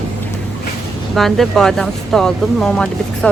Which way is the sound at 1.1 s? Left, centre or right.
Centre.